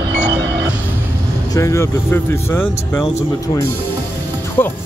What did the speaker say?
Change it up to 50 cents, bouncing between 12.